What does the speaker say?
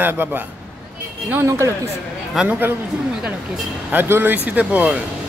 Papá. No, nunca lo quise. Ah, nunca lo quise. No, nunca lo quise. Ah, tú lo hiciste por...